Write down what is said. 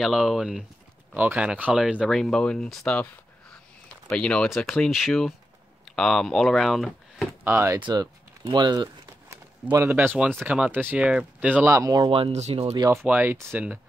Yellow and all kind of colors, the rainbow and stuff. But you know, it's a clean shoe, all around. It's a one of the best ones to come out this year. There's a lot more ones, you know, the off-whites and